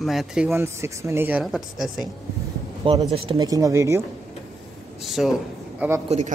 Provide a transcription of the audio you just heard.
मैं 316 में नहीं जा रहा, बस ऐसे ही for just making a video. So अब आपको दिखा।